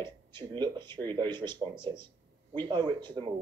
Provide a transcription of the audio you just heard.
To look through those responses. We owe it to them all.